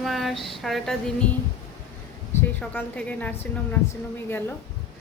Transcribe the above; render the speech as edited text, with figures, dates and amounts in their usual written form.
আমার সারাটা দিনই সেই সকাল থেকে নার্সিংহোমই গেল।